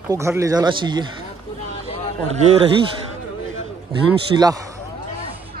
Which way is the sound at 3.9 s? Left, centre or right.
Centre.